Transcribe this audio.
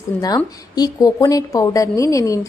కుందాం. ఈ కోకోనట్ పౌడర్ని నేను